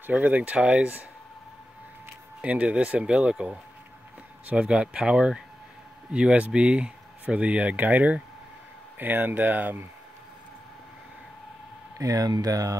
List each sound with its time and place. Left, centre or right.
0.1 s speech: centre
2.4 s speech: centre
12.0 s speech: right